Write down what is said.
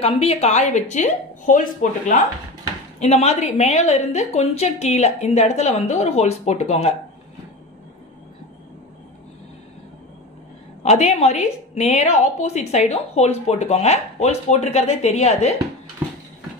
கம்பியை காய வச்சு ஹோல்ஸ் போட்டுக்கலாம். இந்த மாதிரி மேலே இருந்து கொஞ்சம் கீழே இந்த இடத்துல வந்து ஒரு ஹோல்ஸ் போட்டுக்கோங்க. அதே மாதிரி நேராக ஆப்போசிட் சைடும் ஹோல்ஸ் போட்டுக்கோங்க. ஹோல்ஸ் போட்டிருக்கிறதே தெரியாது.